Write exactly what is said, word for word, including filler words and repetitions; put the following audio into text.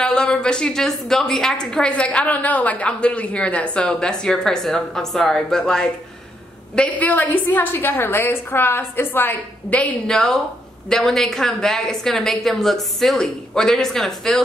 I love her, but she just gonna be acting crazy. Like, I don't know. Like, I'm literally hearing that. So that's your person. I'm, I'm sorry. But like, they feel like, you see how she got her legs crossed? It's like they know that when they come back, it's gonna make them look silly, or they're just gonna feel